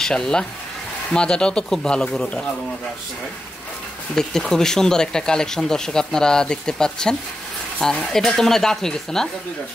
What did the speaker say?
মাশাআল্লাহ, মাজাটাও তো খুব ভালো গরুটার, ভালো মাজা আসছে ভাই। দেখতে খুবই সুন্দর একটা কালেকশন দর্শক আপনারা দেখতে পাচ্ছেন। এটা তো মনে হয় দাঁত হয়ে গেছে না?